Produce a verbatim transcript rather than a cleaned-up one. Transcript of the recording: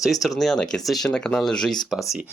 Z tej strony Janek, jesteście na kanale Żyj z Pasji.